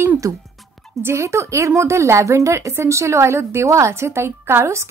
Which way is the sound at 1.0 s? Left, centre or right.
Right.